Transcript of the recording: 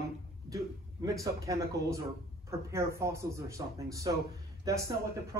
mix up chemicals or prepare fossils or something. So that's not what the